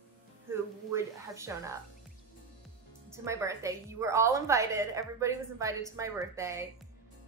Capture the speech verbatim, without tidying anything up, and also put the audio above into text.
who would have shown up to my birthday. You were all invited. Everybody was invited to my birthday.